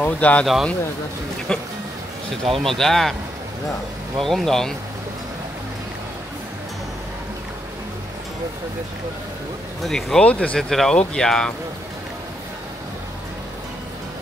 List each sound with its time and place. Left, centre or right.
0.0 s speech: left
1.5 s speech: centre
4.2 s speech: centre
9.8 s speech: centre
10.2 s speech: centre
10.6 s speech: centre